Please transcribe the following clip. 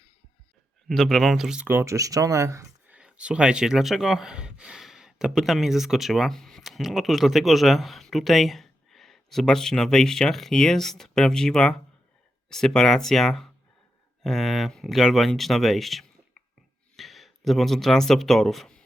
Dobra, mam to wszystko oczyszczone. Słuchajcie, dlaczego ta płyta mnie zaskoczyła? No, otóż dlatego, że tutaj, zobaczcie, na wejściach jest prawdziwa separacja galwaniczna wejść za pomocą transoptorów.